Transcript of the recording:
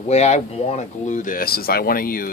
The way I want to glue this is I want to use